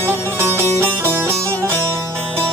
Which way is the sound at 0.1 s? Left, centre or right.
Right.